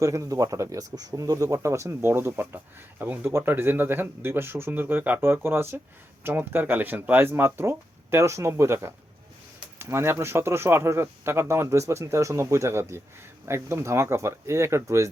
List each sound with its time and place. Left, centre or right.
0.0 s speech: right